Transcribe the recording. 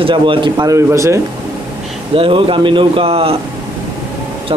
যাবো আর কি, পাড়ের ওই পাশে। যাই হোক, আমি নৌকা।